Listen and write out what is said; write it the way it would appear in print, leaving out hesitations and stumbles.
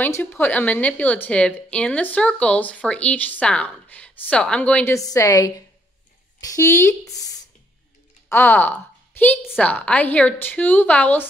Going to put a manipulative in the circles for each sound. So I'm going to say pizza, pizza. I hear two vowel